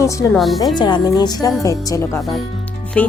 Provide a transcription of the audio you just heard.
নিয়েছিল non veg আর আমি নিয়েছিলাম ভেজ চেলো কাবাব। ভেজ।